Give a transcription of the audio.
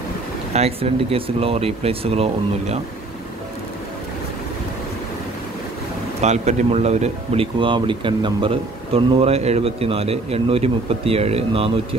Accident കേസുകളോ റീപ്ലേസുകളോ ഒന്നുമില്ല. താല്പര്യമുള്ളവർ വിളിക്കുക. വിളിക്കേണ്ട നമ്പർ 9074 837 400.